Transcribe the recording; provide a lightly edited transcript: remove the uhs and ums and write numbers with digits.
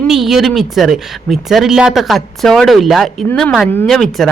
പിന്നെ ഈ ഒരു മിച്ചറില്ലാത്ത കച്ചവടമില്ല. ഇന്ന് മഞ്ഞ മിച്ചറാണ്.